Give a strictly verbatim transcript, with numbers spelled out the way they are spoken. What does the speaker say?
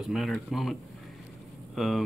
Doesn't matter at the moment. Um,